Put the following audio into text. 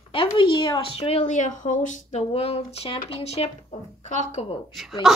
Every year, Australia hosts the World Championship of Cockroach.